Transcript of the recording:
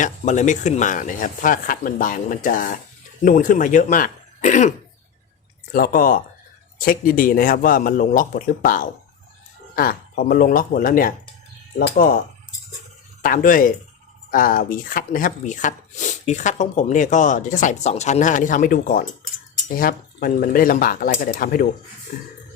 มันเลยไม่ขึ้นมานะครับ ถ้าคลัตช์มันบางมันจะนูนขึ้นมาเยอะมาก เราก็ เช็คดีๆนะครับ ว่ามันลงล็อกหมดหรือเปล่า อ่ะพอมันลงล็อกหมดแล้วเนี่ย เราก็ตามด้วย หวีคัดนะครับหวีคัดหวีคัดของผมเนี่ยก็เดี๋ยวจะใส่สองชั้นนะฮะอันนี้ทำให้ดูก่อน นะครับ มันไม่ได้ลำบากอะไรก็เดี๋ยวทำให้ดู